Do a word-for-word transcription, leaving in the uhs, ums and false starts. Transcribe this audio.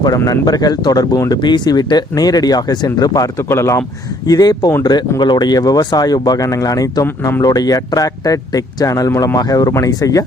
படும் நண்பர்கள் தொடர்பு கொண்டு பேசிவிட்டு நேரடியாக சென்று பார்த்து கொள்ளலாம். இதே போன்று உங்களுடைய விவசாய உபகரணங்கள் அனைத்தும் நம்மளுடைய tractor tech channel மூலமாக விற்பனை செய்ய.